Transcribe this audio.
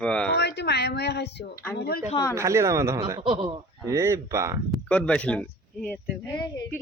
এইটো মায়ে ময়ে খাইছো। আমি খালি তাৰমানে তহঁতে। এই বা, ক'ত পাইছিলি?